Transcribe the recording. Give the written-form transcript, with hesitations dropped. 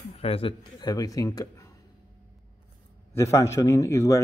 Reset everything. The functioning is where.